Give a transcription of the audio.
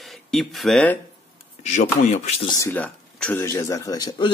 İp ve Japon yapıştırıcısıyla çözeceğiz arkadaşlar.